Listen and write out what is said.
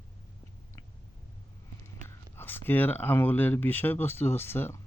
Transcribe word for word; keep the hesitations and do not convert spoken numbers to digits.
আজকের আমলের বিষয়বস্তু হচ্ছে।